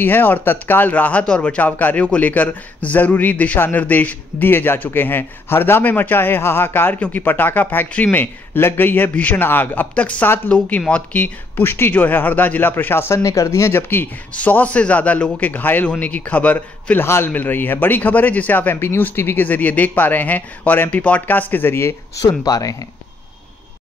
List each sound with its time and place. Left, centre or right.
0.0 s speech: left
14.3 s a man's voice: centre
22.4 s speech: left